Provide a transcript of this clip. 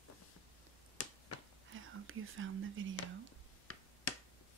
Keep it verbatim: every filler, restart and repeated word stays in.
I hope you found the video.